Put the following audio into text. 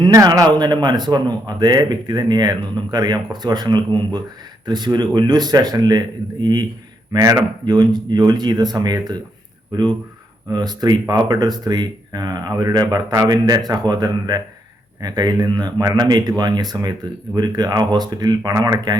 ഇന്ന ആളാവുന്ന എന്റെ മനസ്സ് പറഞ്ഞു. അതേ വ്യക്തി തന്നെയായിരുന്നു. നമുക്കറിയാം, കുറച്ച് വർഷങ്ങൾക്ക് മുമ്പ് തൃശ്ശൂർ ഒല്ലൂർ സ്റ്റേഷനിൽ ഈ മാഡം ജോലി ചെയ്ത സമയത്ത് ഒരു സ്ത്രീ, പാവപ്പെട്ടൊരു സ്ത്രീ, അവരുടെ ഭർത്താവിന്റെ സഹോദരന്റെ കയ്യിൽ നിന്ന് മരണമേറ്റ് വാങ്ങിയ സമയത്ത് ഇവർക്ക് ആ ഹോസ്പിറ്റലിൽ പണമടയ്ക്കാൻ